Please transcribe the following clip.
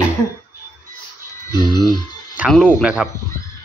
ทั้งลูกนะครับ